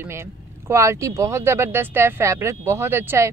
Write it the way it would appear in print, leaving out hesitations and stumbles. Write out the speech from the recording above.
में। क्वालिटी बहुत ज़बरदस्त है, फैब्रिक बहुत अच्छा है।